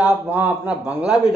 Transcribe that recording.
आप वहाँ अपना बंगला भी।